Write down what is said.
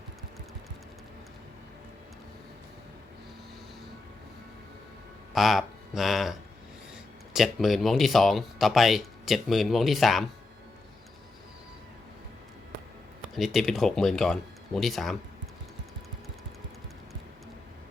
ปาบนะ70,000วงที่2ต่อไป70,000วงที่3อันนี้ตีเป็น60,000ก่อนวงที่3